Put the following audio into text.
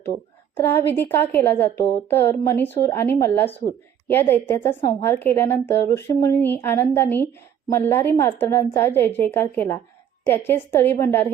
तर हा विधी का केला जातो? तर मणिसूर आणि मल्लासूर या दैत्याचा संहार केल्यानंतर ऋषीमुनींनी आनंदाने मल्हारी मार्तंडांचा जय जयकार केला. त्याचेच तळी भंडार.